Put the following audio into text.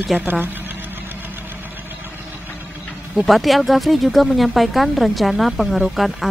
Sejahtera. Bupati Algafry juga menyampaikan rencana pengerukan